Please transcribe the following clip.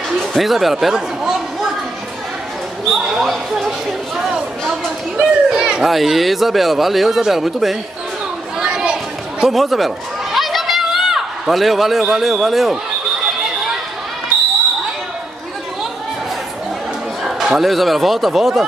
Vem, Isabela, pera. Aí, Isabela, valeu, Isabela, muito bem. Tomou, Isabela. Valeu, valeu, valeu, valeu. Valeu, Isabela. Volta, volta.